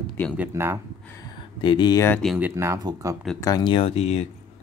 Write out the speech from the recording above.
Tiếng Việt Nam. Thế thì tiếng Việt Nam phổ cập được càng nhiều thì.